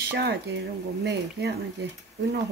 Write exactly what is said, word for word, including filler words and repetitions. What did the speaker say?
Xa chị rồi có mẹ thế mà chị cứ nó.